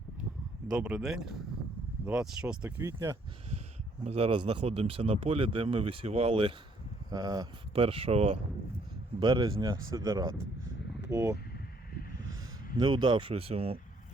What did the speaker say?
Добрий день, 26 квітня. Ми зараз знаходимося на полі, де ми висівали 1 березня сидерат. По неудавшемуся.